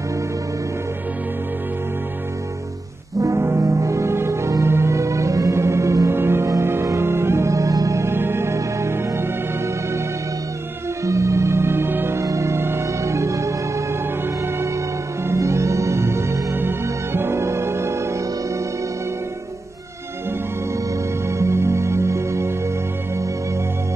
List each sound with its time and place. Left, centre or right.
3.2 s music: right
8.1 s music: right
11.1 s music: right
12.2 s music: right
15.2 s music: right
21.3 s music: right